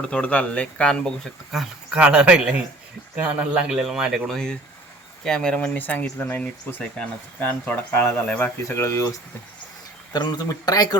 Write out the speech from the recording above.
थोडं थोडं झालेलं आहे. कान बघू शकता, कान काळा राहिलं आहे, कानाला लागलेलं माझ्याकडून. हे कॅमेरामॅननी सांगितलं नाही नीट पुसाय कानाचं, कान थोडा काळा झालाय, बाकी सगळं व्यवस्थित आहे. तर मग तुम्ही ट्राय करू.